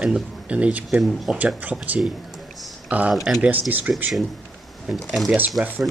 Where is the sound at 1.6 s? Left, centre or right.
Right.